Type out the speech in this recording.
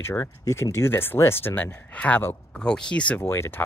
You can do this list and then have a cohesive way to talk.